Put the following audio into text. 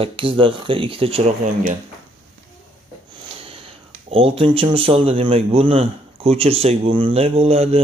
8 daqiqa ikkita chiroq yongan. 6-misolda demak buni ko'chirsak bu bunday bo'ladi.